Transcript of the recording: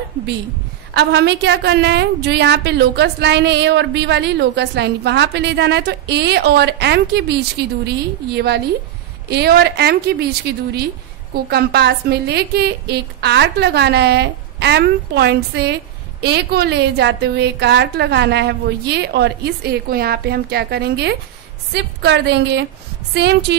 B. अब हमें क्या करना है, जो यहाँ पे लोकस लाइन है ए और बी वाली लोकस लाइन वहां पे ले जाना है। तो ए और एम के बीच की दूरी, ये वाली ए और एम के बीच की दूरी को कंपास में लेके एक आर्क लगाना है। एम पॉइंट से ए को ले जाते हुए एक आर्क लगाना है, वो ये, और इस ए को यहाँ पे हम क्या करेंगे, शिफ्ट कर देंगे। सेम चीज।